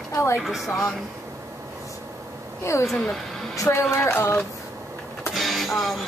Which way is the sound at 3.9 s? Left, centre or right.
Left.